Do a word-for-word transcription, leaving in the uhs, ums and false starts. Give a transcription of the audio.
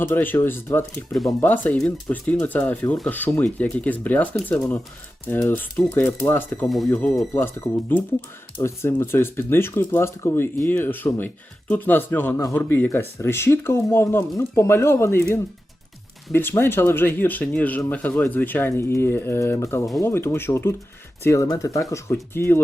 До речі, ось два таких прибамбаса, і він постійно, ця фігурка шумить, як якесь брязкальце, воно е, стукає пластиком в його пластикову дупу, ось цим цією спідничкою пластиковою, і шумить. Тут у нас в нього на горбі якась решітка умовно, ну, помальований він більш-менш, але вже гірше, ніж мехазоїд звичайний і е, металоголовий, тому що отут ці елементи також хотілося.